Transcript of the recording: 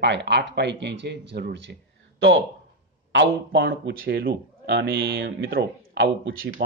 પાય, 8 પાઈ ક્યાંય છે? જરૂર છે. તો આવું પણ પૂછેલું અને મિત્રો, આવું પૂછી પણ.